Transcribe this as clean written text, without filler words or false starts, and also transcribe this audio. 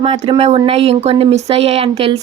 మాత్రమే ఉన్నాయి, ఇంకొన్ని మిస్ అయ్యాయి అని తెలిసి.